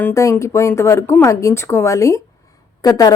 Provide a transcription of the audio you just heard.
అంతా ఇంకిపోయేంత వరకు మగ్గించుకోవాలి. ఇక